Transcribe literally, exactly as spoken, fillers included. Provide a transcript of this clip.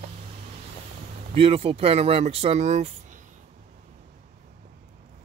Beautiful panoramic sunroof.